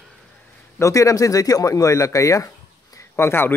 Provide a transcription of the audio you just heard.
Đầu tiên em xin giới thiệu mọi người là cái hoàng thảo đùi.